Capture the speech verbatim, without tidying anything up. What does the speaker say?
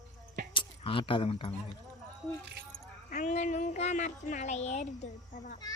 ஆட்டாத மாட்டாங்க. அங்கே நுங்கா மரத்து மேலே ஏறுது இப்போதான்.